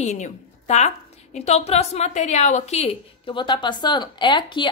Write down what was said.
Tá? Então, o próximo material aqui que eu vou estar passando é aqui.